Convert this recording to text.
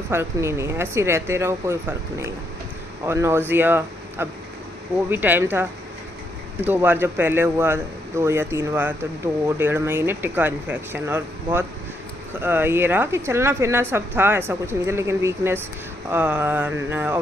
फ़र्क नहीं है, ऐसे ही रहते रहो, कोई फ़र्क नहीं है। और नोज़िया, अब वो भी टाइम था, 2 बार जब पहले हुआ, 2 या 3 बार, तो 2-1.5 महीने टिका इन्फेक्शन, और बहुत ये रहा कि चलना फिरना सब था, ऐसा कुछ नहीं था, लेकिन वीकनेस।